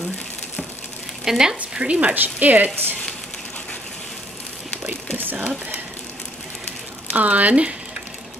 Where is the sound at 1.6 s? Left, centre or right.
Right.